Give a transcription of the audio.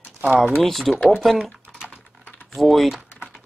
We need to do open void.